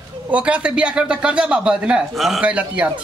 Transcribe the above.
ओकरा से बियाह करब त कर्जा माफ भऽ ना, हम कहला तैयार।